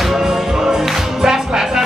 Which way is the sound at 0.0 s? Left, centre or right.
Centre.